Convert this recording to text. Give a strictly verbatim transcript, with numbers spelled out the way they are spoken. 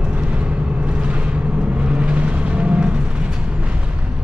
(no speech)